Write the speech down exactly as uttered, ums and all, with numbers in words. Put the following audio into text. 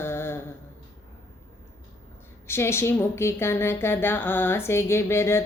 ಶಶಿಮುಖಿ ಕನಕದ ಆಸೆಗೆ ಬೆರ.